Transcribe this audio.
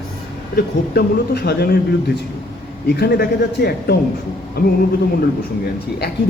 আচ্ছা, ক্ষোভটা মূলত শাহজাহানের বিরুদ্ধে ছিল। এখানে দেখা যাচ্ছে একটা অংশ, আমি অনুব্রত মণ্ডল প্রসঙ্গে আনছি, একই।